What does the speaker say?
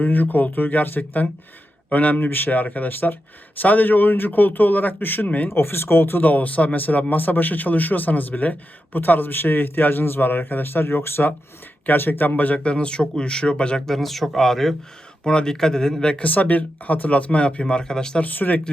Oyuncu koltuğu gerçekten önemli bir şey arkadaşlar. Sadece oyuncu koltuğu olarak düşünmeyin. Ofis koltuğu da olsa, mesela masa başı çalışıyorsanız bile bu tarz bir şeye ihtiyacınız var arkadaşlar. Yoksa gerçekten bacaklarınız çok uyuşuyor, bacaklarınız çok ağrıyor. Buna dikkat edin ve kısa bir hatırlatma yapayım arkadaşlar. Sürekli